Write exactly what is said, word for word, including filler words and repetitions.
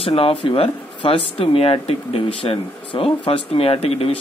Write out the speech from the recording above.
Of your first meiotic division. So first meiotic division.